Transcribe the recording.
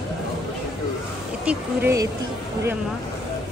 यति कुरे, यति कुरे म।